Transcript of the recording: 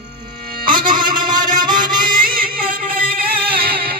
अग मन वाऱ्यावानी पळतंय ग.